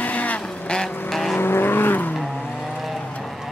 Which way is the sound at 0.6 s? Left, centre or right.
Centre.